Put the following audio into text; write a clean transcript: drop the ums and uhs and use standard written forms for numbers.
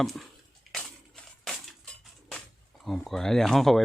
หอมก่อน เดี๋ยวเฮาเข้าไป